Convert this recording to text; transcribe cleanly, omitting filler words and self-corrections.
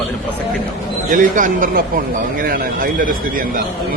അതിന് പ്രസക്തി ഉണ്ടാവും. ജലീൽക്ക് അൻവറിനൊപ്പം ഉണ്ടോ? എങ്ങനെയാണ് അതിന്റെ ഒരു സ്ഥിതി എന്താ?